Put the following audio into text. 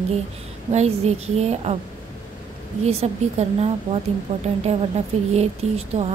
Guys देखिए, अब ये सब भी करना बहुत इम्पोर्टेंट है, वरना फिर ये तीज त्योहार।